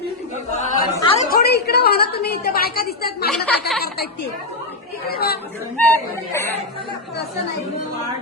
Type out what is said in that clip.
अरे, थोडे इकडे व्हा ना तुम्ही. इथे बायका दिसतात, मागणं काय काय करतायत ते. इकडे व्हा. तसं नाही.